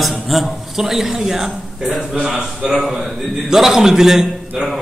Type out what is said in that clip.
مثلا، ها اختار اي حاجة يا عم. كتبت plan 10، ده رقم ده رقم ال plan. ده رقم.